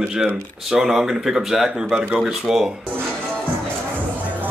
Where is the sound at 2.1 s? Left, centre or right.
Centre.